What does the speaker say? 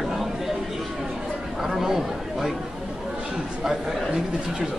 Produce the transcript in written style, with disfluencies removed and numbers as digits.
I don't know, like, jeez, maybe the teachers.